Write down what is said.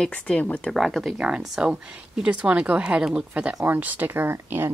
Mixed in with the regular yarn. So you just want to go ahead and look for that orange sticker and